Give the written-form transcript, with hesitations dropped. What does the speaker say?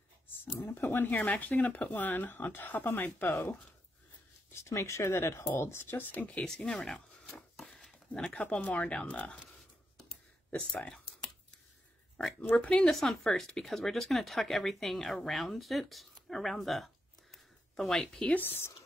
So I'm going to put one here. I'm actually going to put one on top of my bow just to make sure that it holds, just in case, you never know. And then a couple more down this side. All right, we're putting this on first because we're just going to tuck everything around it, around the white piece.